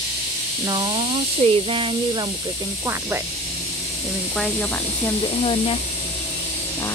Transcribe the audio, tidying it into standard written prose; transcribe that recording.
Nó xòe ra như là một cái cánh quạt vậy. Để mình quay cho bạn xem dễ hơn nha. Đó.